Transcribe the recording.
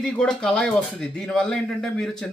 ఇది కూడా కళాయి వస్తుంది. దీనివల్ల ఏంటంటే మీరు చిన్న